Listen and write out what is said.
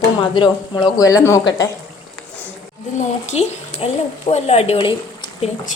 ഉപ്പും മധുരവും മുളകും എല്ലാം നോക്കട്ടെ. ഇത് നോക്കി എല്ലാം ഉപ്പും എല്ലാം അടിപൊളി. പിന്നെ.